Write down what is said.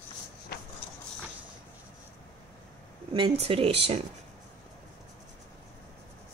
Mensuration.